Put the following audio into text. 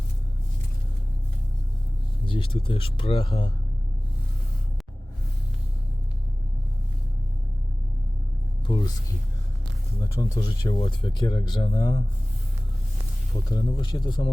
Gdzieś tutaj szpracha Polski. To znacząco życie ułatwia kiera grzana. Fotele, no właściwie to samo.